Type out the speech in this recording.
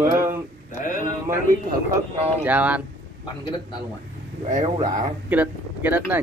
Mới biết thưởng thức ngon. Chào anh. Banh cái đít ta luôn rồi. Éo đã. Cái đít nó.